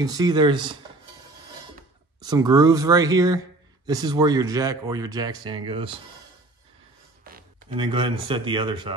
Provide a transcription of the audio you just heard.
You can see there's some grooves right here. This is where your jack or your jackstand goes. And then go ahead and set the other side.